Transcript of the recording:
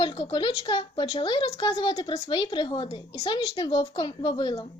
Колько Колючка почали розказувати про свої пригоди із сонячним вовком Вовилом.